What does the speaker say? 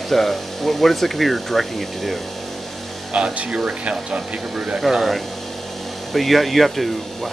What is the computer directing it to do? To your account on PicoBrew.com. All right. But you have to.